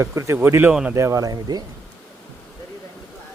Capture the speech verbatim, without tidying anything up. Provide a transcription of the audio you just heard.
ప్రకృతి ఒడిలో ఉన్న దేవాలయం ఇది.